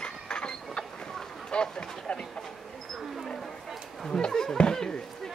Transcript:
Oh, so cute.